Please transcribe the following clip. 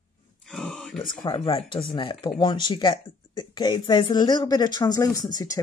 Looks quite red, doesn't it? But once you get, there's a little bit of translucency to